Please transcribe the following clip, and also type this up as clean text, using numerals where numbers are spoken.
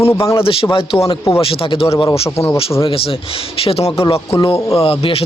কোনো বাংলাদেশি ভাই তো অনেক প্রবাসী থাকে, 10-12 বছর 15 বছর হয়ে গেছে, সে তোমাকে লক করলো বিয়ে।